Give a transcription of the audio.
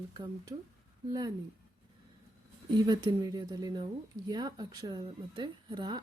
Welcome to learning. ಇವತ್ತಿನ ವಿಡಿಯೋದಲ್ಲಿ ನಾವು ಯ ಅಕ್ಷರ ಮತ್ತು ರಾ.